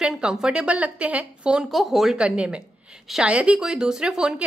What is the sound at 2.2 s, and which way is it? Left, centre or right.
A woman's voice, right.